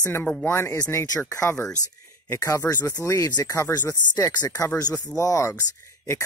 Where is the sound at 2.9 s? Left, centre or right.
Left.